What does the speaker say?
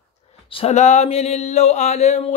ሰላም የሌለው ዓለም።